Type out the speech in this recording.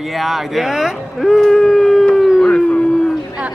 Yeah, I do. Yeah? Where are you from?